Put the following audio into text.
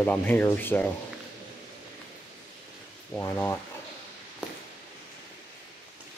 But I'm here, so why not?